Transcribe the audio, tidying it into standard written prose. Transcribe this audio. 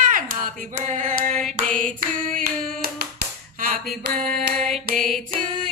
Happy birthday to you. Happy birthday to